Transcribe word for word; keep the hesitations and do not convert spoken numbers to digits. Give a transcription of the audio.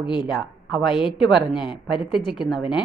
അവ ഏറ്റുപറഞ്ഞ് പരിത്യജിക്കുന്നവന്.